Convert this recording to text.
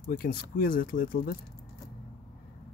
We can squeeze it a little bit.